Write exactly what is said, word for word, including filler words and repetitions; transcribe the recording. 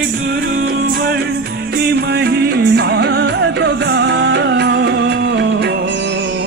गुरुवर की महिमा को गाओ।